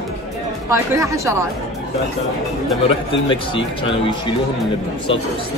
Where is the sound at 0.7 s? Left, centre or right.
Centre.